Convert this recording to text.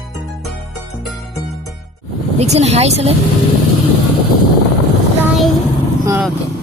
Dixon, hi சொல்லு. பாய். Okay.